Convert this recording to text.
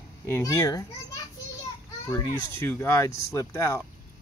In here, where these two guides slipped out,